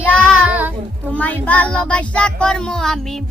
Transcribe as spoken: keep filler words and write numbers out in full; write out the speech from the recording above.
তোমায় ভালোবাসা কর্ম আমি।